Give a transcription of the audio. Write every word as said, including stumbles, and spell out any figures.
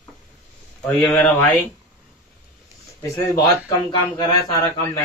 और ये मेरा भाई, इसने बहुत कम काम करा है, सारा काम मैं।